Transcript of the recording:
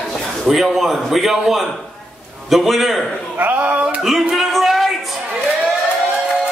We got one. We got one. The winner, Lucrative Right!